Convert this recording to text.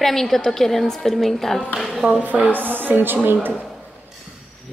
Pra mim, que eu tô querendo experimentar. Qual foi o sentimento?